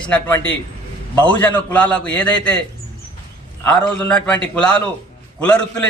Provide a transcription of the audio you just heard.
చేసినటువంటి బహుజన కులాలకు ఏదైతే ఆ రోజు ఉన్నటువంటి కులాలు కుల వృత్తులు.